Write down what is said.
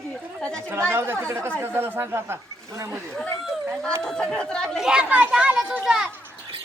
चला जाऊ द्या तिकडे, कसं कसं झालं सांगा आता पुण्यामध्ये. आता सगळंच राहिलं. काय झालं तुझं?